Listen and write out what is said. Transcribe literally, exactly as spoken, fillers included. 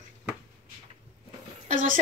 As I said.